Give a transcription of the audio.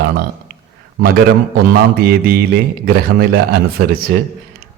ആണ്. മകരം 1-ാം തീയതിയിലെ ഗ്രഹനില അനുസരിച്ച്.